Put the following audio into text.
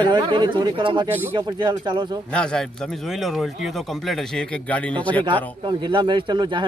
રોયલ્ટીની ચોરી કરવા માટે આ જગ્યા પર ચાલો છો? ના સાહેબ, તમે જોઈ લો, રોયલ્ટીઓ તો કમ્પ્લીટ હશે, એક એક ગાડીની ચેક કરો. તમે જિલ્લા મેજિસ્ટ્રેટનું જાહેર.